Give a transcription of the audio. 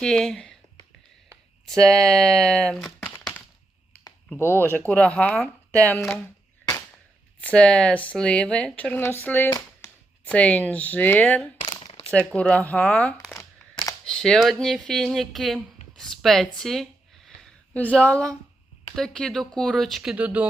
Це, боже, курага темна. Це сливи, чорнослив, це інжир, це курага. Ще одні фініки, спеції взяла такі до курочки додому.